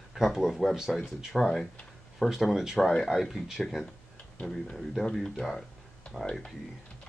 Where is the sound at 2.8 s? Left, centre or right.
Centre.